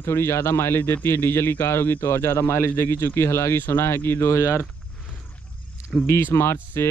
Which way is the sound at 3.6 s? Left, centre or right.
Left.